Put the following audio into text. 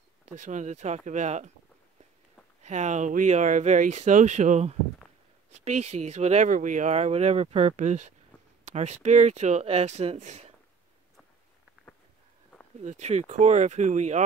Just wanted to talk about how we are a very social species, whatever we are, whatever purpose. Our spiritual essence, the true core of who we